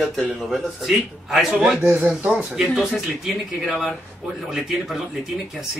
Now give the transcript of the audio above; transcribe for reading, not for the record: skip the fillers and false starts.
Telenovelas. Sí, a eso voy. Desde entonces. Y entonces le tiene que grabar, o le tiene, perdón, le tiene que hacer.